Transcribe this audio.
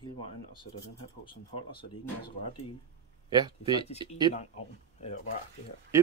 Hele vejen og sætter den her på, så den holder, så det ikke er en masse rørdele. Ja, det er faktisk en lang ovn, eller rør, det her.